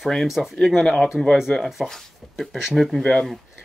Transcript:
Frames auf irgendeine Art und Weise einfach beschnitten werden.